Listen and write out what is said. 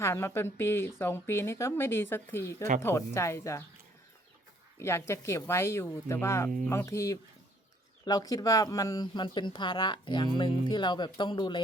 ผ่านมาเป็นปี2 ปีนี่ก็ไม่ดีสักทีก็ ครับถอดใจจ้ะ อยากจะเก็บไว้อยู่ แต่ว่าบางที เราคิดว่ามันเป็นภาระอย่างหนึ่งที่เราแบบต้องดูแล